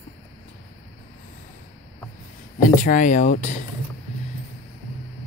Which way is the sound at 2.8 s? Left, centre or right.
Left.